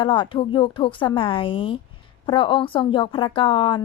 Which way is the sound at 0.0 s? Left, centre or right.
Centre.